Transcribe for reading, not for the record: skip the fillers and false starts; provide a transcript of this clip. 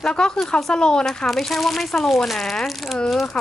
แล้วก็คือเขา slow นะคะ ไม่ใช่ว่าไม่ slow นะ เออเขา